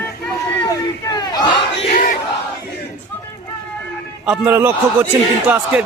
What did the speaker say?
আপনারা লক্ষ্য করছেন কিন্তু আজকে।